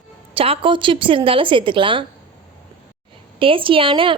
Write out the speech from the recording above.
Choco chips இருந்தாலும் சேர்த்துக்கலாம். டேஸ்டியான.